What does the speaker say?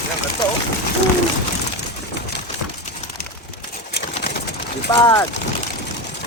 Yan, ganda oh. Lipad!